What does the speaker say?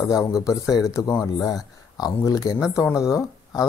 அதை அவங்க பெருசாக எடுத்துக்கவும் இல்லை. அவங்களுக்கு என்ன தோணுதோ அதை.